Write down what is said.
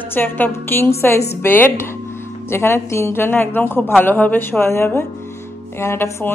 হচ্ছে একটা king size bed, যেখানে তিনজনে একদম খুব ভালোভাবে শোয়া যাবে। এখানে একটা ফোন।